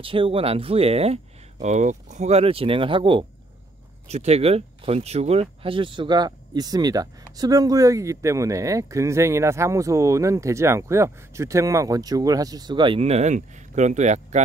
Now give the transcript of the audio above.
채우고 난 후에 허가를 진행을 하고 주택을 건축을 하실 수가 있습니다. 수변구역이기 때문에 근생이나 사무소는 되지 않고요. 주택만 건축을 하실 수가 있는 그런 또 약간.